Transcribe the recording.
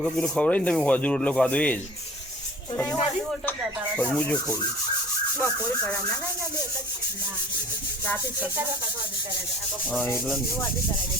પેલું ખવડાવી ને તમે હોજુ રોટલો ખાધો એ જ. પણ હું જો ખાઉં છું. બપોરે કરા ના ના બે એક જ ના રાતે જ. હા, એટલે ને. એવું આજે કરાવી.